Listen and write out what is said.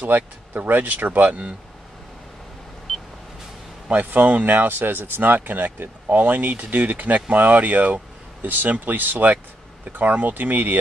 Select the register button. My phone now says it's not connected. All I need to do to connect my audio is simply select the car multimedia.